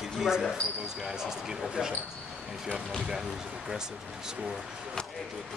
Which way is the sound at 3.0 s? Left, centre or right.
Centre.